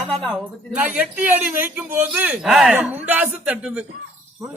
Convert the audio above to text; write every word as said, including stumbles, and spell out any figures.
நான் எட்டி அடி வைக்கும் போது என் முண்டாசு தட்டுது.